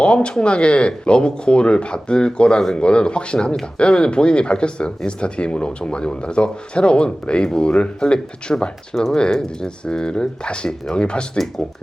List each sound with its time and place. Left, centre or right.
0.0 s speech: left